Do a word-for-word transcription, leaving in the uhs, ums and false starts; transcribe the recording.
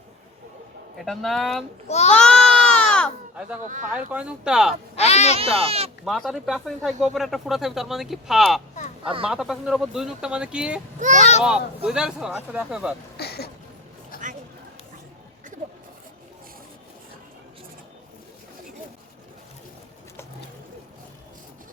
এটার নাম কফ। আর দেখো ফায়ের কয় নুক্তা? এক নুক্তা। মাথার পেছনে থাকবে, উপরে একটা ফোঁটা থাকবে, তার মানে কি ফা। আর মাথা পেছনের উপর দুই নুক্তা মানে কি কফ। বুঝতে পারছো? আচ্ছা দেখো এবার।